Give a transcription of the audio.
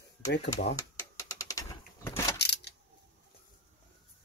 Breaker bar.